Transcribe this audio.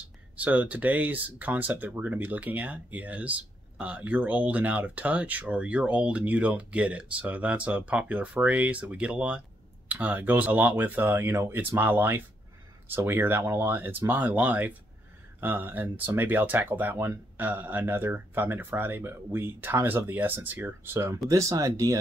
So today's concept that we're going to be looking at is you're old and out of touch, or you're old and you don't get it. So that's a popular phrase that we get a lot. It goes a lot with, it's my life. So we hear that one a lot. It's my life. And so maybe I'll tackle that one another 5 Minute Friday, but time is of the essence here. So this idea